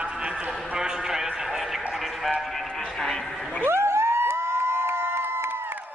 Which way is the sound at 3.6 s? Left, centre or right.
Right.